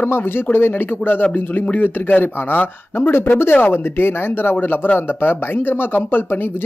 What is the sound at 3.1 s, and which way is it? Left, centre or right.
Speech, left.